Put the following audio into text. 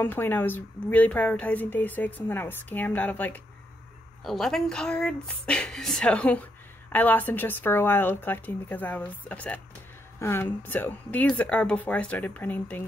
One point I was really prioritizing DAY6, and then I was scammed out of like 11 cards. So I lost interest for a while of collecting because I was upset. So these are before I started printing things.